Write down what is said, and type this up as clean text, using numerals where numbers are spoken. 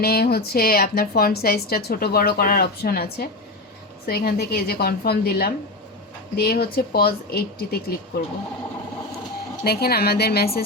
হচ্ছে আপনার ফন্ট সাইজটা ছোট বড় করার অপশন আছে। সো এখান থেকে এই যে কনফার্ম দিলাম, দিয়ে হচ্ছে পজ 80-তে ক্লিক করব। দেখেন আমাদের মেসেজ।